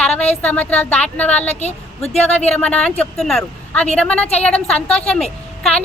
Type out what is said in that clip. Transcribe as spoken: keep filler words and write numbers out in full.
అరవై సంవత్సరాలు దాటిన వాళ్ళకి ఉద్యోగ విరమణ అని చెప్తున్నారు. ఆ విరమణ చేయడం సంతోషమే, కానీ.